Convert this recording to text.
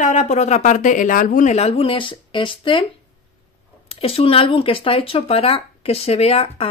Ahora, por otra parte, el álbum. El álbum es este. Es un álbum que está hecho para que se vea.